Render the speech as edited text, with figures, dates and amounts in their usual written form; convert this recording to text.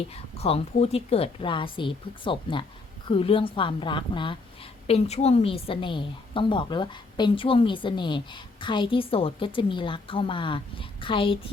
ของผู้ที่เกิดราศีพฤษภเนี่ยคือเรื่องความรักนะ เป็นช่วงมีเสน่ห์ต้องบอกเลยว่าเป็นช่วงมีเสน่ห์ใครที่โสดก็จะมีรักเข้ามา ใครที่